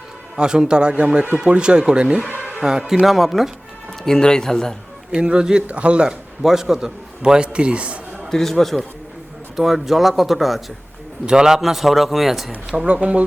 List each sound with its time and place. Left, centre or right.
0.3 s speech: centre
4.0 s speech: centre
5.1 s speech: centre
6.4 s a man's voice: centre
8.3 s a man's voice: centre
11.3 s a man's voice: centre
12.7 s speech: right